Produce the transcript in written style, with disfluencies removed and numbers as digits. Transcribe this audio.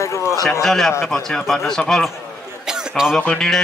स्याङ्जाले आफ्नो पक्षमा पार्न सफल। र अबको निर्णय।